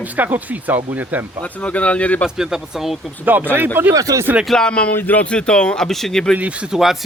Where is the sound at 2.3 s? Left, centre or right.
Centre.